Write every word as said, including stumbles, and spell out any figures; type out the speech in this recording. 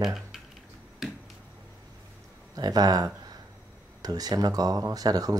Nào. Đấy, và thử xem nó có ra được không.